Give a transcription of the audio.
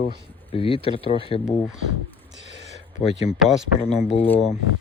Вітер трохи був, потім пасмурно було.